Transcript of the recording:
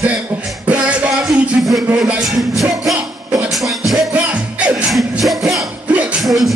Them. Bribe beaches you know like the choker, bad mind choker, everything choker, grateful.